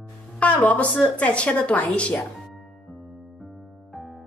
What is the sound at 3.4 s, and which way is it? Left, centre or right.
Music, centre.